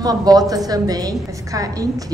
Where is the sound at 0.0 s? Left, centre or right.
Centre.